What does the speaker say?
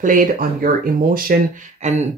Played on your emotion and